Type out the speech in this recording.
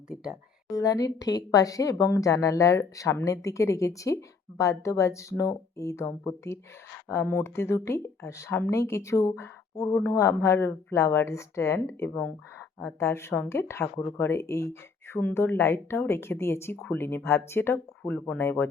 মূর্তিটা ফুলদানির ঠিক পাশে এবং জানালার সামনের দিকে রেখেছি বাদ্য বাজনো এই দম্পতির মূর্তি দুটি। আর সামনেই কিছু পুরনো আমার ফ্লাওয়ার স্ট্যান্ড এবং তার সঙ্গে ঠাকুর ঘরে এই সুন্দর লাইটটাও রেখে দিয়েছি, খুলিনি, ভাবছি এটা খুলবো না এবছর।